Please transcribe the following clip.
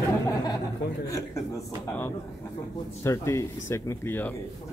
Up. 30 is technically up.